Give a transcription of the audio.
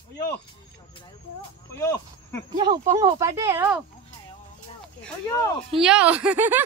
Nyob hauv poob hauv pas dej lauj. Yog.